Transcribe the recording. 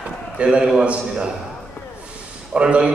대단히 고맙습니다. 오늘도.